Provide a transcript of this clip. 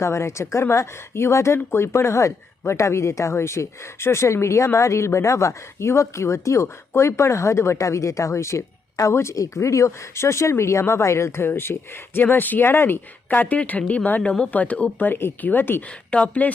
ચમકાવવાના ચક્કરમાં યુવાધન કોઈ પણ હદ વટાવી દેતા હોય છે. સોશિયલ મીડિયામાં રીલ બનાવવા યુવક યુવતીઓ કોઈ પણ હદ વટાવી દેતા હોય છે. આવો જ એક વિડીયો સોશિયલ મીડિયામાં વાયરલ થયો છે, જેમાં શિયાળાની કાતિલ ઠંડીમાં નમો પથ ઉપર એક યુવતી ટોપલેસ.